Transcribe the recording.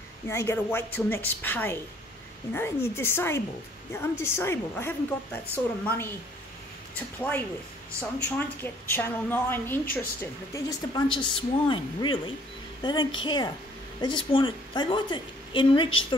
You know, you got to wait till next pay. You know, and you're disabled. Yeah, I'm disabled. I haven't got that sort of money to play with. So I'm trying to get Channel 9 interested, but they're just a bunch of swine, really. They don't care. They just want it. They like to enrich the